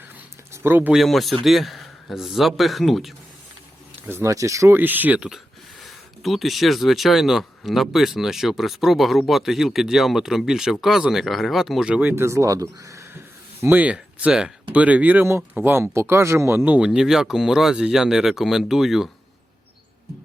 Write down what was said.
Спробуємо сюди запихнути. Значить, що іще тут? Тут іще ж, звичайно, написано, що при спробах рубати гілки діаметром більше вказаних, агрегат може вийти з ладу. Ми це перевіримо, вам покажемо. Ну, ні в якому разі я не рекомендую.